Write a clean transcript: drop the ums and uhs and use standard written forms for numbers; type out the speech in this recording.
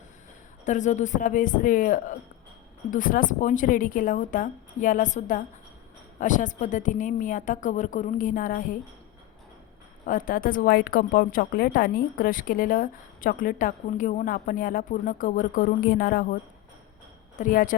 तर जो दुसरा स्पंज रेडी केला होता यालासुद्धा अशाच पद्धतीने मी आता कवर करून घेणार आहे. अर्थातच white compound chocolate आणि क्रश केलेलं चॉकलेट टाकून घेऊन आपण याला पूर्ण कवर करून घेणार आहोत. तर याच्या